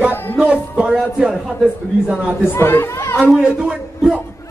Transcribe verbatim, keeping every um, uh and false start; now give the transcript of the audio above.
Got enough variety and hottest Belizean artists for it. And when you do it broke.